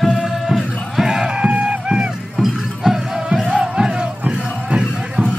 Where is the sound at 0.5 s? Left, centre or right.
Centre.